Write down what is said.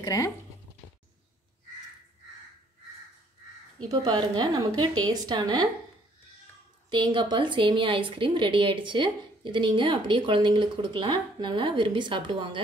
இப்போ பாருங்கள், நமக்கு டேஸ்டான தேங்காய் பால் சேமியா ice cream ready ஆயிடுச்சு. இது நீங்கள் அப்படியே குழந்தைங்களுக்கு கொடுக்கலாம், நல்லா விரும்பி சாப்பிடுவாங்க.